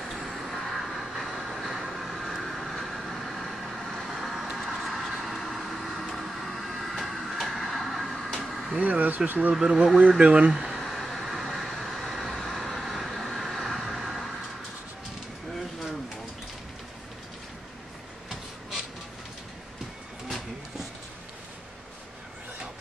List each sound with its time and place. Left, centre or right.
0.0 s vehicle: centre
8.7 s speech: right
9.5 s speech: centre
9.9 s speech: right
10.5 s a sound: centre
10.8 s vehicle: centre